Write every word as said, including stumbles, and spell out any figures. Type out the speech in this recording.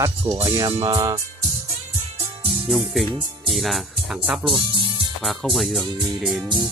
Của anh em uh, nhôm kính thì là thẳng tắp luôn và không ảnh hưởng gì đến.